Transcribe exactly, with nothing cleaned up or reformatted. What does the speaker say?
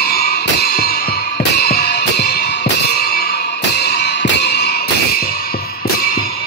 (no speech)